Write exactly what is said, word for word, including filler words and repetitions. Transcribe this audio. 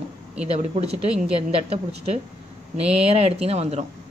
இதை அப்படி பிடிச்சிட்டு இங்கே இந்த இடத்த பிடிச்சிட்டு நேராக எடுத்தீங்கன்னா வந்துடும்.